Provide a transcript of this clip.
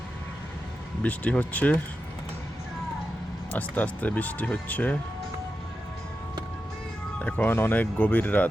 বৃষ্টি হচ্ছে, আস্তে আস্তে বৃষ্টি হচ্ছে। এখন অনেক গভীর রাত।